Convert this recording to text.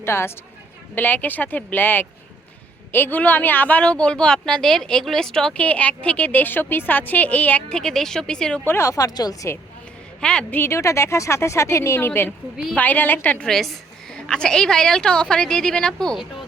Contrast, ব্ল্যাকের সাথে black. এগুলো আমি আবারও বলবো আপনাদের, এগুলো স্টকে 1 থেকে 150 পিস আছে। এই 1 থেকে 150 পিসের উপরে অফার চলছে। হ্যাঁ, ভিডিওটা দেখার সাথে সাথে নিয়ে নেবেন। ভাইরাল একটা ড্রেস। আচ্ছা, এই ভাইরালটা অফারে দিয়ে দিবেন আপু?